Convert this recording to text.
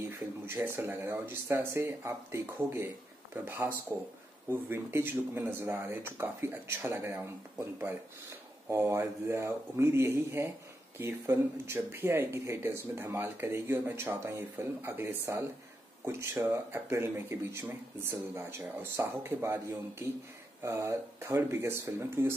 ये फिल्म मुझे ऐसा लग रहा है। और जिस तरह से आप देखोगे प्रभास को, वो विंटेज लुक में नजर आ रहे हैं, जो काफ़ी अच्छा लग रहा है उन पर। और उम्मीद यही है कि ये फिल्म जब भी आएगी थिएटर्स में धमाल करेगी। और मैं चाहता हूँ ये फिल्म अगले साल कुछ अप्रैल मई के बीच में ज़रूर आ जाए। और साहो के बाद ये उनकी third biggest film है, क्योंकि।